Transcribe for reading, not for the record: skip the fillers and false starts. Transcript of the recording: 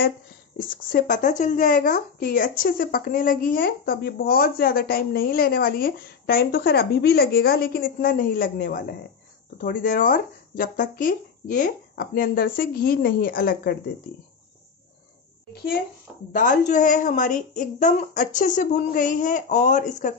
इससे पता चल जाएगा कि ये अच्छे से पकने लगी है। तो अब ये बहुत ज़्यादा टाइम नहीं लेने वाली है। टाइम तो खैर अभी भी लगेगा, लेकिन इतना नहीं लगने वाला है। तो थोड़ी देर और, जब तक कि ये अपने अंदर से घी नहीं अलग कर देती। देखिए दाल जो है हमारी एकदम अच्छे से भुन गई है और इसका